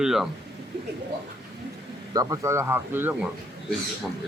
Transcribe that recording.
Lang. Dapat kalahati lang ah. Thank you, Ma'am.